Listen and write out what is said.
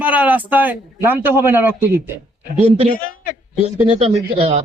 আর রাস্তায় নামতে হবে না রক্ত দিতে। বিএনপি নেতা।